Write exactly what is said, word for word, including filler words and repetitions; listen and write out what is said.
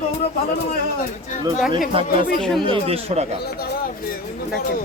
দেখেন, খুবই সুন্দর। দেড়শো টাকা। দেখেন।